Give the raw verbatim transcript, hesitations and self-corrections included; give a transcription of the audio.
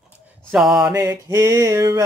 Sonic Heroes.